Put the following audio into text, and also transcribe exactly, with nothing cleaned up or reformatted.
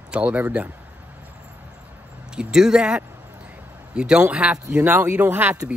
It's all I've ever done. If you do that, you don't have to, you know, you don't have to be.